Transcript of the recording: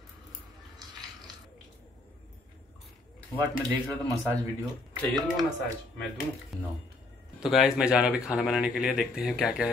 What, मैं देख रहा था मसाज वीडियो। चाहिए तुमको मसाज? मैं दूँ? नो। तो गाइस मैं जा रहा हूँ अभी खाना बनाने के लिए, देखते हैं क्या क्या है।